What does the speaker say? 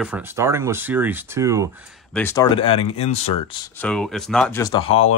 Different. Starting with Series 2, they started adding inserts. So it's not just a holo.